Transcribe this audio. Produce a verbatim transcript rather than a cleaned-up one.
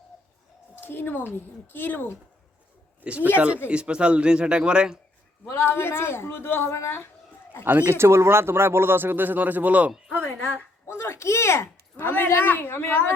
কি নেবো আমি? আমি কি নেবো? স্পেশাল স্পেশাল জিনিস এটা একবারে। বলা হবে না, ক্লু দেওয়া হবে না। আমি কিচ্ছু বলবো না, তোমরা বলো দর্শক উদ্দেশ্যে, তোমরা কিছু বলো। হবে না। বন্ধুরা কি? আমি জানি, আমি।